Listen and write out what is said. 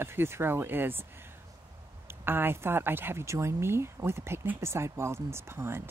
Of Huthro is I thought I'd have you join me with a picnic beside Walden's Pond.